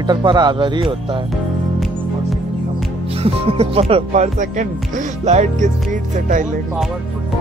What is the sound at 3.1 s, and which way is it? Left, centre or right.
Speech, right.